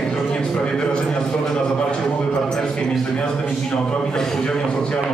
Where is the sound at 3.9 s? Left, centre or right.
Centre.